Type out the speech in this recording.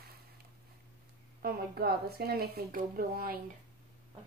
Oh my god, that's gonna make me go blind.